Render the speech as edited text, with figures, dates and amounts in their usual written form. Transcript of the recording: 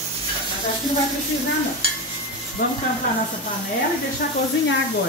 Mas acho que não vai precisar, não. Vamos tampar nossa panela e deixar cozinhar agora.